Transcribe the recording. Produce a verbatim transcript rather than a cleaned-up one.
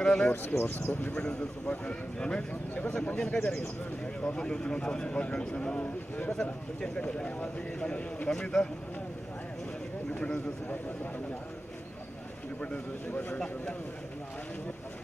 Independence day శుభాకాంక్షలు రమేష్, స్వాతంత్ర దినోత్సవ శుభాకాంక్షలు. తమిద ఇండిపెండెన్స్ డే శుభాకాంక్షలు. ఇండిపెండెన్స్ డే శుభాకాంక్షలు.